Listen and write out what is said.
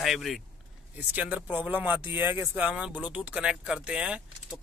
Hybrid. इसके अंदर problem आती है कि इसका हम ब्लूटूथ कनेक्ट करते हैं तो।